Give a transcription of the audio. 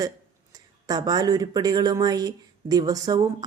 തപാൽ ഉരുപ്പടികളുമായി ദിവസവും.